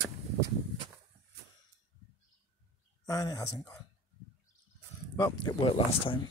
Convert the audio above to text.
And it hasn't gone. Well, it worked last time.